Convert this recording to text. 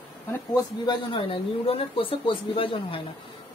মানে কোষ বিভাজন হয় না, নিউরনের কোষে কোষ বিভাজন হয় না।